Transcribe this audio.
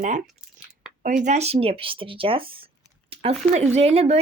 O yüzden şimdi yapıştıracağız. Aslında üzerine böyle